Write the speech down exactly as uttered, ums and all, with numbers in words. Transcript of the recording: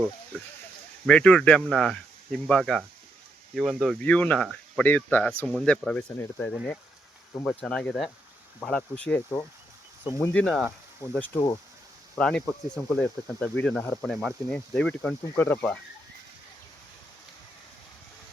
ಮೆಟ್ಟೂರು ಡ್ಯಾಮ್ನ ಹಿಂಭಾಗ ಈ ಒಂದು ವ್ಯೂನ ಪಡೆಯುತ್ತಾ ಸೊ ಮುಂದೆ ಪ್ರವೇಶ ನೀಡ್ತಾ ಇದ್ದೀನಿ. ತುಂಬ ಚೆನ್ನಾಗಿದೆ, ಬಹಳ ಖುಷಿ ಆಯಿತು. ಸೊ ಮುಂದಿನ ಒಂದಷ್ಟು ಪ್ರಾಣಿ ಪಕ್ಷಿ ಸಂಕುಲ ಇರ್ತಕ್ಕಂಥ ವೀಡಿಯೋನ ಅರ್ಪಣೆ ಮಾಡ್ತೀನಿ. ದಯವಿಟ್ಟು ಕಣ್ ತುಂಬ್ಕೊಳ್ರಪ್ಪ.